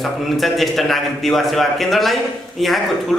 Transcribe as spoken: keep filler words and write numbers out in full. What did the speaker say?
सक्नुहुन्छ ज्येष्ठ नागरिक युवा सेवा केन्द्रलाई। यहाँको ठुलो।